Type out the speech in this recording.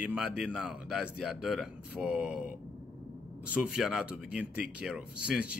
Imade now, that's their daughter, for Sophia now to begin take care of, since she